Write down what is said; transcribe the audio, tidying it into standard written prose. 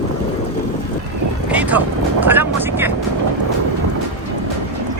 피터 가장 멋있게.